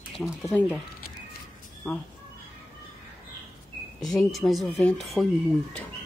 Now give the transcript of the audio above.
Ó, tá vendo? Ó. Gente, mas o vento foi muito.